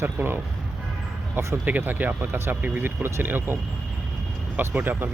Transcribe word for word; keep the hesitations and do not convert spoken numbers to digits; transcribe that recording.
কোনো অপশন থেকে থাকে আপনার কাছে, আপনি ভিজিট করেছেন এরকম পাসপোর্টে আপনার।